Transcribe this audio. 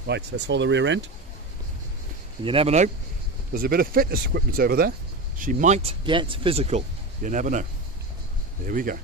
Right, let's follow the rear end. And you never know, there's a bit of fitness equipment over there. She might get physical. You never know. Here we go.